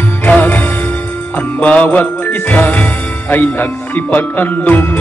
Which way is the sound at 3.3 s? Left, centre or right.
Left.